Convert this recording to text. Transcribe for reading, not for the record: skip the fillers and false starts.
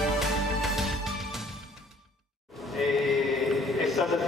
È stata